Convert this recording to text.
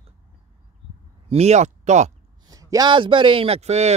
Miatta. Jászberény meg fő.